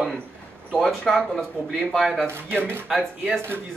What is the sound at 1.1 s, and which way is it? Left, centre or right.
Speech, centre.